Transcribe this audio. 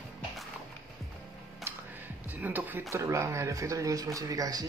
Ini untuk fitur belakangnya ada fitur juga spesifikasi.